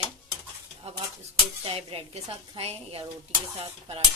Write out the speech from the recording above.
अब आप इसको चाहे ब्रेड के साथ खाएं या रोटी के साथ, पराठे।